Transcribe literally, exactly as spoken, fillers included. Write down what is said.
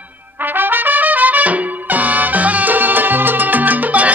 (no speech)